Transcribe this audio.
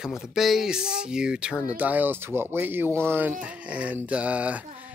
Come with a base, you turn the dials to what weight you want, and